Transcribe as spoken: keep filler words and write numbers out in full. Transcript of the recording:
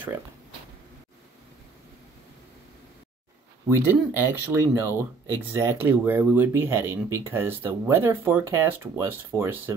Trip. We didn't actually know exactly where we would be heading because the weather forecast was for